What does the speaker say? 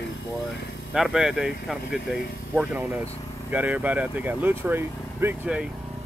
Boy, not a bad day, kind of a good day. Working on us. You got everybody out there. Got Lil Trey, Big J.